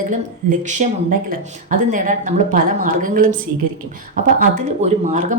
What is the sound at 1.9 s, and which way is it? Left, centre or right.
A woman's voice, right.